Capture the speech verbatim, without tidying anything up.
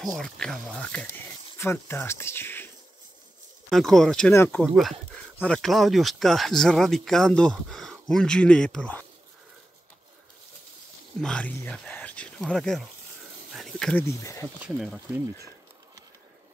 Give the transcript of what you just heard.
Porca vacca, fantastici. Ancora, ce n'è ancora. Guarda, Claudio sta sradicando un ginepro. Maria Vergine, guarda che roba, è incredibile. Quanto ce n'era? quindici?